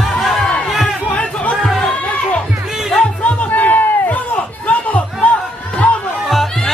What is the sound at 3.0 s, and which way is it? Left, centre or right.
Music, left.